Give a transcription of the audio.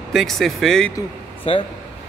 Tem que ser feito, certo?